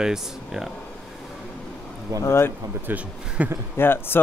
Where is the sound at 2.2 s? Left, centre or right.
Left.